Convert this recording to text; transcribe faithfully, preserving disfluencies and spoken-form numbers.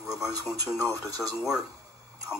Rob, I just want you to know if this doesn't work, I'm